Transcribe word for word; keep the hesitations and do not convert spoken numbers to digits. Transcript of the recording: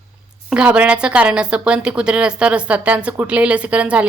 घाबरण्याचं कारण नसतं, पण ते कुत्रे रस्त्यावर असतात, त्यांचं कुठलंही लसीकरण झाले.